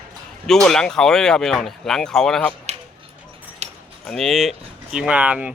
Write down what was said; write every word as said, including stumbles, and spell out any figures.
อยู่บนหลังเขาเลยครับพี่น้องเนี่ยหลังเขานะครับ อันนี้ทีมงาน